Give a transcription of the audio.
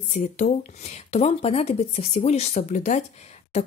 Цветов, то вам понадобится всего лишь соблюдать.